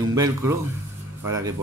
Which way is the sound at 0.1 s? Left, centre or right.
Centre.